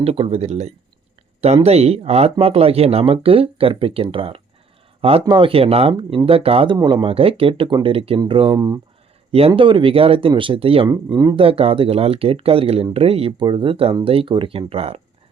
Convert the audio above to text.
கொள்வதில்லை. தந்தை ஆத்மாக்களாகிய நமக்கு கற்பிக்கின்றார். ஆத்மாவாகிய நாம் இந்த காது மூலமாக கேட்டுக்கொண்டிருக்கின்றோம். எந்த ஒரு விகாரத்தின் விஷயத்தையும் இந்த காதுகளால் கேட்காதீர்கள் என்று இப்பொழுது தந்தை கூறுகின்றார்.